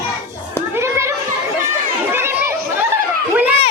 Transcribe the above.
నీ పేరు? నీ పేరు?